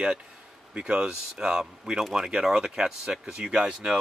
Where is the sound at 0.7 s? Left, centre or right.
Right.